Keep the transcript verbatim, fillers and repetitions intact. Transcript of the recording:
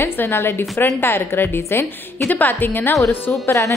நல்ல டிஃப்ரெண்ட்டாக இருக்கிற டிசைன். இது பார்த்தீங்கன்னா ஒரு சூப்பரான.